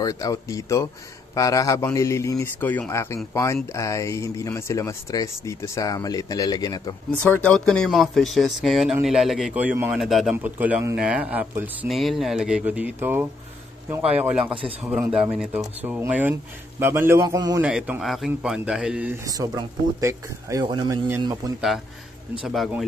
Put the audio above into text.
Sort out dito para habang nililinis ko yung aking pond ay hindi naman sila ma-stress dito sa maliit na lalagyan na to. Na-sort out ko na yung mga fishes. Ngayon ang nilalagay ko yung mga nadadampot ko lang na apple snail. Nilalagay ko dito. Yung kaya ko lang kasi sobrang dami nito. So ngayon, babanlawan ko muna itong aking pond dahil sobrang putek. Ayoko naman yan mapunta dun sa bagong